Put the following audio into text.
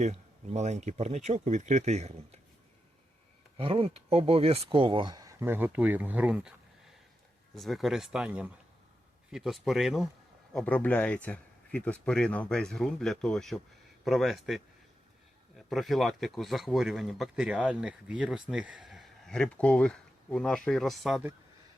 В маленький парничок у відкритий ґрунт. Ґрунт обов'язково ми готуємо ґрунт з використанням фітоспорину. Обробляється фітоспорином весь ґрунт для того, щоб провести профілактику захворювань бактеріальних, вірусних, грибкових у нашої розсади.